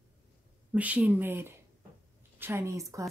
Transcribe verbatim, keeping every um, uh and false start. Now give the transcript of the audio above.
Machine-made Chinese closet.